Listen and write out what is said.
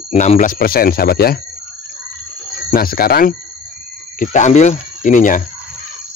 16% sahabat ya. Nah, sekarang kita ambil ininya.